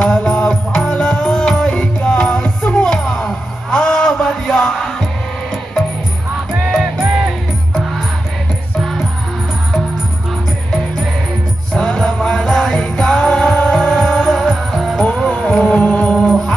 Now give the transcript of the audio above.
Salam alaika semua Ahmadiyah. Salam alaika. Oh.